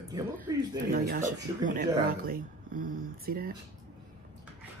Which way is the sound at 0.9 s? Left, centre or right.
Right.